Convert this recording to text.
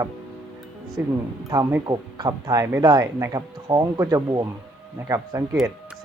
ซึ่งทำให้กบขับถ่ายไม่ได้นะครับ ท้องก็จะบวมนะครับ สังเกต